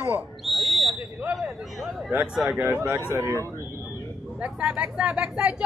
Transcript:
Backside, guys. Backside here. Backside, backside, backside.